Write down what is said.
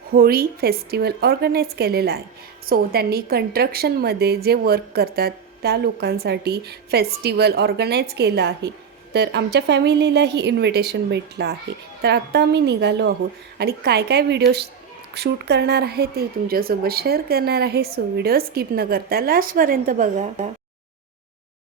Holi festival organise केलेला आहे. So त्यांनी कंस्ट्रक्शनमध्ये जे वर्क करतात त्या लोकांसाठी फेस्टिवल ऑर्गनाईज केलं आहे. तर आमच्या फॅमिलीलाही इन्व्हिटेशन भेटलं आहे. तर आत्ता आम्ही निघालो आहोत आणि काय काय व्हिडिओ शूट करणार आहे ते तुमच्यासोबत शेअर करणार आहे. So video skip न करता लास्टपर्यंत बघा.